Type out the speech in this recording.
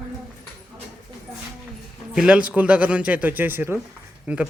పిల్లలు స్కూల్ దగ్గర నుంచి అయితే వచ్చేసారు. ఇంకా.